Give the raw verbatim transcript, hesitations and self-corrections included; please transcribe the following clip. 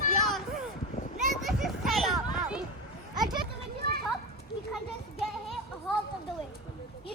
Yeah. No, this is set up. I took the way to the top. You can just get here half of the way. You